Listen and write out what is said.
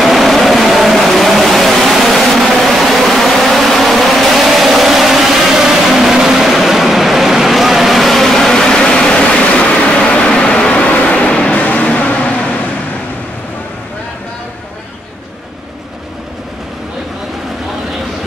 Brad Bowden around in turn. Lakeland on a.